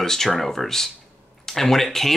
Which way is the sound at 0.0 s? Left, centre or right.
Centre.